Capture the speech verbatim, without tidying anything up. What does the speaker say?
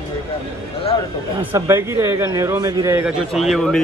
हाँ, सब बैगी रहेगा, नेरो में भी रहेगा, जो चाहिए वो मिल।